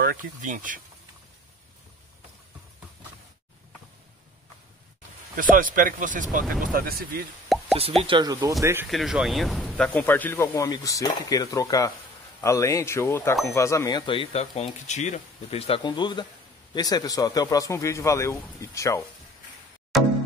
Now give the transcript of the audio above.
Torque 20. Pessoal, espero que vocês possam ter gostado desse vídeo. Se esse vídeo te ajudou, deixa aquele joinha, tá? Compartilhe com algum amigo seu que queira trocar a lente ou tá com vazamento aí, tá? Com o que tira, de repente tá com dúvida. É isso aí, pessoal. Até o próximo vídeo. Valeu e tchau.